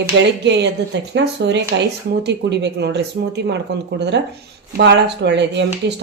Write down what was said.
ಬೆಳಿಗ್ಗೆ ಎದ್ದ ತಕ್ಷಣ ಸೋರೆಕಾಯಿ ಸ್ಮೂತಿ ಕುಡಿಬೇಕು ನೋಡ್ರಿ. ಸ್ಮೂತಿ ಮಾಡ್ಕೊಂಡು ಕುಡಿದ್ರೆ ಭಾಳಷ್ಟು ಒಳ್ಳೇದು. ಎಂಪ್ಟಿ.